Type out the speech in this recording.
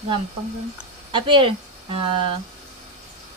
Gampang kan. Apil. Ah.